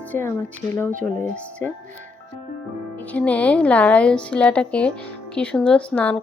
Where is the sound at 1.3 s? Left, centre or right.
Centre.